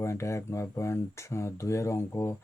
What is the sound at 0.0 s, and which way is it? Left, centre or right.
Speech, left.